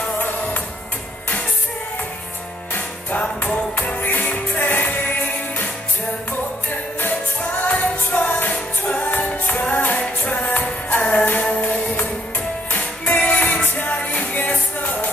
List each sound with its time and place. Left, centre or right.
3.2 s music: left
3.7 s music: left
7.5 s music: left
12.7 s music: left